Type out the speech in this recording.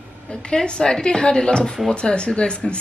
Okay, so I didn't add a lot of water, as you guys can